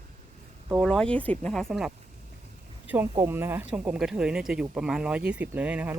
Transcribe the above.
โต120นะคะสำหรับ ช่วงกลมนะคะ ช่วงกลมกระเทยเนี่ยจะอยู่ประมาณ120เลยนะคะ